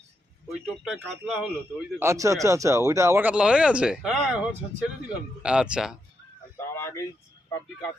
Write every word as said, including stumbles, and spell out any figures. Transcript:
ওই টোপটায় কাতলা হলো তো, ওই দেখুন। আচ্ছা আচ্ছা আচ্ছা, ওইটা আবার কাতলা হয়ে গেছে। হ্যাঁ, ছেড়ে দিলাম তো। আচ্ছা। আর তার আগেই আপনি কাতলা।